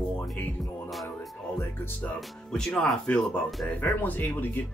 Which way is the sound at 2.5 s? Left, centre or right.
Centre.